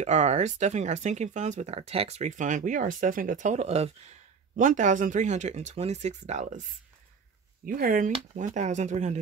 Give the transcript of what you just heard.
We are stuffing our sinking funds with our tax refund. We are stuffing a total of $1,326. You heard me, $1,300.